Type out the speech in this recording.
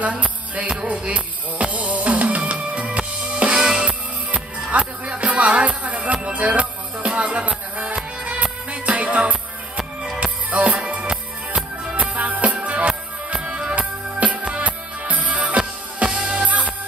ได้ลูกอีกคน เดี๋ยวขยับจังหวะให้แล้วกันนะครับผมในรอบของเจ้าภาพแล้วกันนะฮะ ไม่ใจโต โต บางคน